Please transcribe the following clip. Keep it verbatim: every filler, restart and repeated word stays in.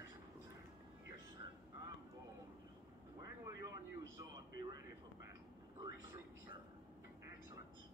Yes, sir. I'm bored. When will your new sword be ready for battle? Very soon, sir. Excellent.